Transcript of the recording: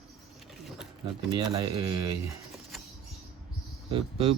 แล้วตัวนี้อะไรเอ่ย ปึ๊บปึ๊บ